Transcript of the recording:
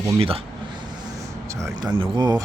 봅니다. 자, 일단 요거.